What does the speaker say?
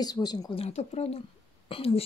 38 квадратов, правда.